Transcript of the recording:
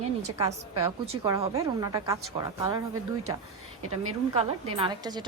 নিচে কাজ কুচি করা হবে আর ওড়নাটা কাজ করা। কালার হবে দুইটা, এটা মেরুন কালার, দেন আরেকটা যেটা।